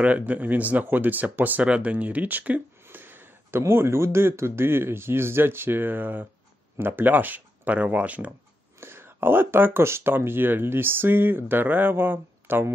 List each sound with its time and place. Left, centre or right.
0.0 s speech: right
8.7 s speech: right